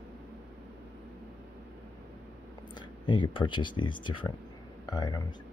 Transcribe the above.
You can purchase these different items.